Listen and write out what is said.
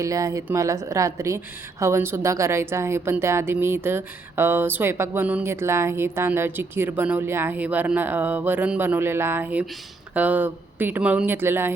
आहेत. मला रात्री हवनसुद्धा करायचं आहे, पण त्याआधी मी इथं स्वयंपाक बनवून घेतला आहे. तांदळाची खीर बनवली आहे, वरण बनवलेलं आहे, पीठ मळून घेतलेलं आहे.